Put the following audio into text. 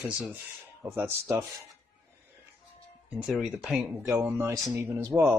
Because of that stuff, in theory the paint will go on nice and even as well.